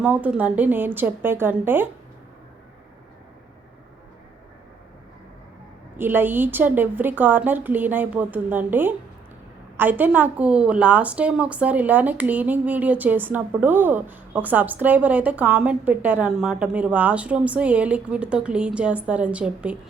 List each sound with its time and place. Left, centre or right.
0.0 s a woman's voice: centre
6.0 s a woman's voice: centre